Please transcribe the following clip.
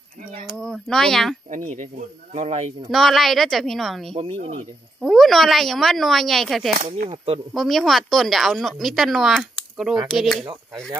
โอ้ หน่อหยัง อันนี้เด้อพี่น้อง หน่อไร่พี่น้อง หน่อไร่เด้อจ้ะพี่น้องนี่ บ่มีอันนี้เด้อ อู้ หน่อไร่หยังมาหน่อใหญ่คักแท้ บ่มีฮอดต้น บ่มีฮอดต้น จะเอาหน่อ มีแต่หน่อกระโดเกเร เนาะ ไถแล้ว